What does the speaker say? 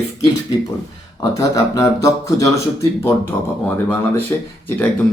Skilled people, অর্থাৎ আপনার দক্ষ জনশক্তির বড্ড অভাব আমাদের বাংলাদেশে, যেটা একদম।